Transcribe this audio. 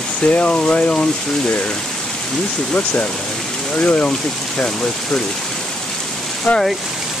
Sail right on through there. At least it looks that way. I really don't think you can, but it's pretty. All right.